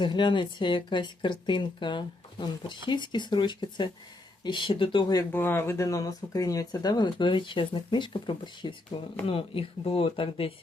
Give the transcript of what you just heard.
Глянеться якась картинка, вон, борщівські сорочки. Це ще до того, як була видана у нас в Україні оця, да, величезна книжка про Борщівську. Ну, їх було так десь.